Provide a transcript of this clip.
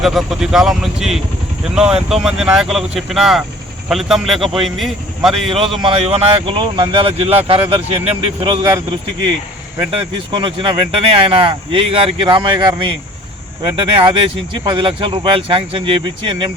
గత కొద్ది కాలం నుంచి ఎంతోమంది నాయకులకు చెప్పినా ఫలితం లేకపోయింది. మరి ఈరోజు మన యువ నాయకులు నంద్యాల జిల్లా కార్యదర్శి ఎన్ఎండి ఫిరోజ్ గారి దృష్టికి వెంటనే తీసుకొని వచ్చిన వెంటనే ఆయన ఏఈ గారికి రామయ్య గారిని వెంటనే ఆదేశించి 10 లక్షల రూపాయలు శాంక్షన్ చేయించి ఎన్ఎండి.